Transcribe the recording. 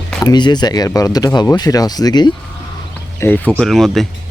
আমি যে জায়গার বরাদ্দটা পাবো সেটা হচ্ছে কি এই পুকুরের মধ্যে।